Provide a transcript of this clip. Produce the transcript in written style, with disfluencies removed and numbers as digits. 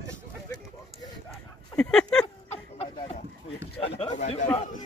My dada.